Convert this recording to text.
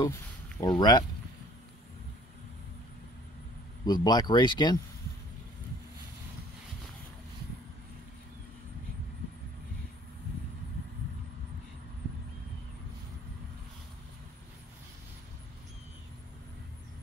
Or wrap with black ray skin.